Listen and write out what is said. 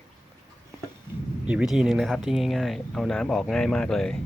อีกวิธีหนึ่งนะครับที่ง่ายๆ เอาน้ำออกง่ายมากเลย